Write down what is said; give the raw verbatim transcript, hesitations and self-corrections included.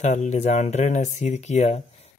तथा लेजांड्रे ने सिद्ध किया।